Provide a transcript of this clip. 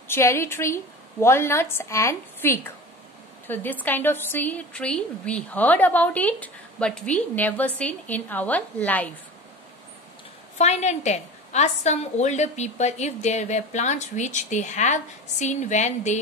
Cherry tree, walnuts and fig. So this kind of tree we heard about it, but we never seen in our life. Find and 10. Ask some older people if there were plants which they have seen when they